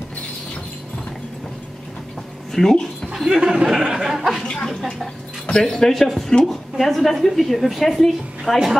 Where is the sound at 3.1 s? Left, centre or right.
Centre.